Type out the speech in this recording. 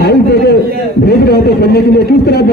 भेज रहे थे खेलने के लिए, किस तरह।